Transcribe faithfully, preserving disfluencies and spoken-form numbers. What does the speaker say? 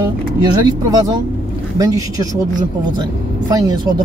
jeżeli wprowadzą, będzie się cieszyło dużym powodzeniem. Fajnie jest ładowanie.